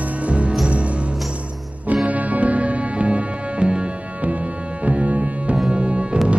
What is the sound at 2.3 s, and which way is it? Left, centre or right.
Music, right.